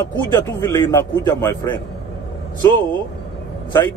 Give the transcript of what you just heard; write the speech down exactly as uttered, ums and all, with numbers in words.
Inakuja tu vile inakuja, my friend. So saidia.